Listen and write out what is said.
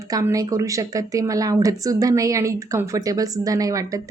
काम नाही करू शकत, ते मला आवडतसुद्धा नाही आणि कम्फर्टेबलसुद्धा नाही वाटत.